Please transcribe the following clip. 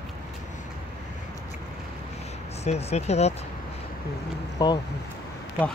Seht ihr das?